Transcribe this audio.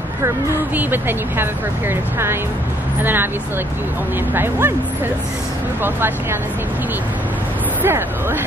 Per movie, but then you have it for a period of time. And then obviously, like, you only have to buy it once because we're both watching it on the same TV. So.